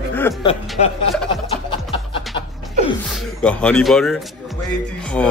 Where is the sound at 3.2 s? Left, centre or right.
Centre.